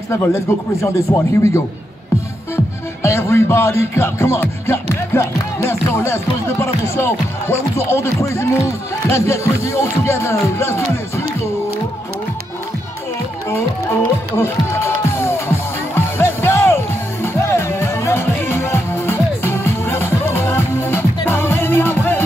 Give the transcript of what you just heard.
Level. Let's go crazy on this one. Here we go. Everybody clap, come on, clap, clap. Let's go, let's go. It's the part of the show where we do all the crazy moves. Let's get crazy all together. Let's do this. Here we go. Oh, oh, oh, oh. Let's go! Hey.